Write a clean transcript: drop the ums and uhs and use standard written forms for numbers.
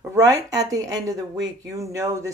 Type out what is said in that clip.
Right at the end of the week, you know the